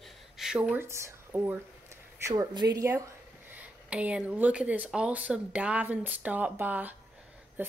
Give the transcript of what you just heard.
Shorts or short video. And look at this awesome diving stop by the